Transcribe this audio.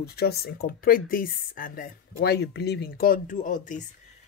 Just incorporate this, and while you believe in God, do all this.